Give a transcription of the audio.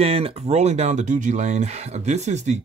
And rolling down the Doogee lane, this is the